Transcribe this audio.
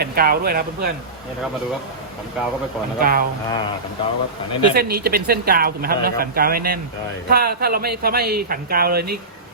ผ่นกาวด้วยนะเพื่อน นี่นะครับมาดูครับขันกาวเข้าไปก่อนนะครับ ขันกาว ขันกาวก็ขันให้แน่น ๆคือเส้นนี้จะเป็นเส้นกาวถูกไหมครับ ใช่ครับ นะขันกาวให้แน่น ใช่ครับ ถ้าไม่ขันกาวเลยนี่